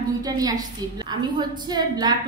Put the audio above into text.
দুইটা নিয়ে আসছি। আমি হচ্ছে ব্ল্যাক।